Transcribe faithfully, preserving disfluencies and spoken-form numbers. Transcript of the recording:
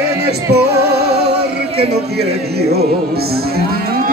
Es porque no quiere Dios.